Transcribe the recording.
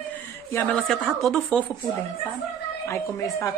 E a melancia tava toda fofa por dentro, sabe? Aí começar a